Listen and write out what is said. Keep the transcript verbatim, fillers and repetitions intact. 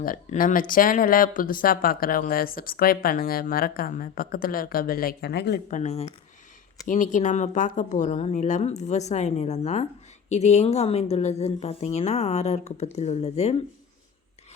நம்ம சேனலை புதுசாக பார்க்குறவங்க சப்ஸ்கிரைப் பண்ணுங்கள். மறக்காமல் பக்கத்தில் இருக்க பெல் ஐக்கானை கிளிக் பண்ணுங்கள். இன்றைக்கி நம்ம பார்க்க போகிறோம் நிலம் விவசாய நிலம் தான். இது எங்கே அமைந்துள்ளதுன்னு பார்த்தீங்கன்னா ஆர்ஆர் குப்பத்தில் உள்ளது.